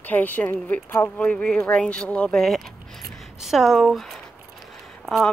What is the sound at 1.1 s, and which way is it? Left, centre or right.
Speech, centre.